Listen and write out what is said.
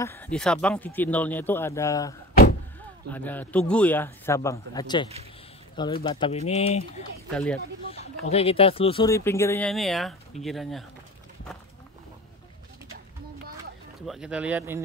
Di Sabang titik nolnya itu ada tugu ya, Sabang, Aceh. Kalau di Batam ini kita lihat. Oke, kita selusuri pinggirnya ini ya, pinggirannya. Coba kita lihat ini.